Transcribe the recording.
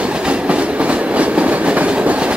(no speech)